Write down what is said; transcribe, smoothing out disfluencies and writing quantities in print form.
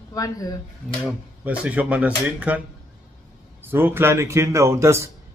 Wanhö. Ja, weiß nicht, ob man das sehen kann. So kleine Kinder und das.